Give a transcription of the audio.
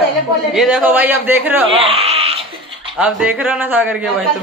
ये देखो भाई, अब देख रहे हो, आप देख रहे हो ना सागर के भाई।